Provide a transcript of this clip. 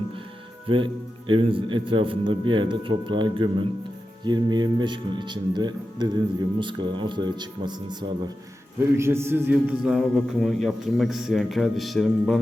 Ve evinizin etrafında bir yerde toprağa gömün. 20-25 gün içinde dediğiniz gibi muskaların ortaya çıkmasını sağlar. Ve ücretsiz yıldızname bakımı yaptırmak isteyen kardeşlerim bana